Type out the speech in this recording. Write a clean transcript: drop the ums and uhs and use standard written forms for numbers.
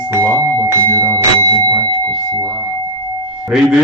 Слава тобі, Рароже, батько, слава. Прийди.